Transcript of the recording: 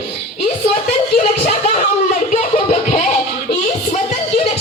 इस वतन की रक्षा का हम लड़कियों को हक है, इस वतन की।